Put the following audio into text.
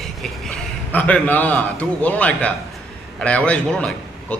আরে না, তবু বলো না, একটা একটা অ্যাভারেজ বলো না কত।